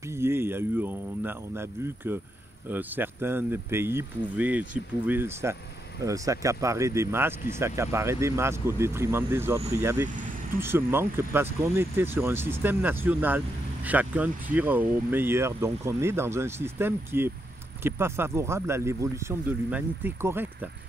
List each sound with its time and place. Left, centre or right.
0.1 s speech: centre
10.0 s speech: right
10.6 s speech: centre